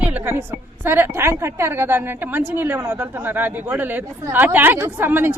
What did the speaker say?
నీళ్ళు కనీసం సరే ట్యాంక్ కట్టారు కదా అని అంటే మంచినీళ్ళు ఏమైనా వదులుతున్నారా? అది కూడా లేదు. ఆ ట్యాంక్ సంబంధించి.